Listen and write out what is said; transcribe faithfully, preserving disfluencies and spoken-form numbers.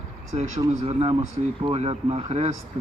Це якщо ми звернемо свій погляд на хрест.